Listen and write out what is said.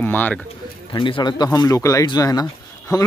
मार्ग, ठंडी सड़क तो हम लोकलाइट जो है ना, हम।